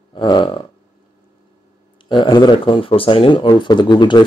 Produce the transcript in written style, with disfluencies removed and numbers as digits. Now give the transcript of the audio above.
another account for sign in or for the Google Drive.